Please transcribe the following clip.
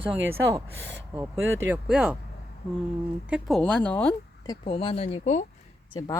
구성해서 보여드렸고요. 택포 5만원, 택포 5만원이고 이제.